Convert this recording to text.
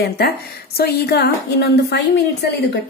ಅಂತ. ಸೊ ಈಗ ಇನ್ನೊಂದು 5 ಮಿನಿಟ್ಸ್ ಅಲ್ಲಿ ಇದು ಗಟ್ಟಿ.